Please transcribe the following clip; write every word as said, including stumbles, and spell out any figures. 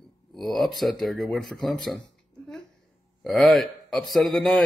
A little upset there. Good win for Clemson. Mm-hmm. All right, upset of the night.